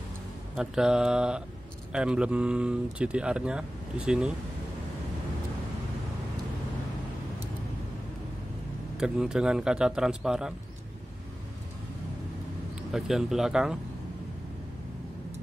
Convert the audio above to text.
Ada emblem GTR-nya di sini. Dengan kaca transparan. Bagian belakang.